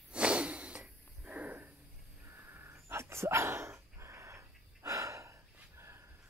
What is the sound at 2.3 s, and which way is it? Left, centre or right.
Dog, right.